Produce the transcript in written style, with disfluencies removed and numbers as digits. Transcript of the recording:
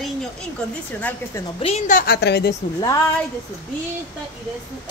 Cariño incondicional que se nos brinda a través de su like, de su vista y de su